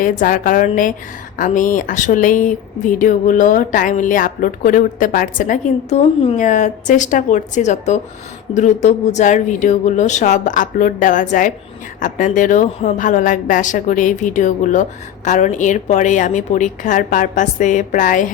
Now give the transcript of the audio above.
যার কারণে আমি আসলেই ভিডিওগুলো টাইমলি আপলোড করে উঠতে পারছি না, কিন্তু চেষ্টা করছি যত দ্রুত পূজার ভিডিওগুলো সব আপলোড দেওয়া যায়। আপনাদেরও ভালো লাগবে আশা করি এই ভিডিওগুলো, কারণ এরপরে আমি পরীক্ষার পারপাসে প্রায়।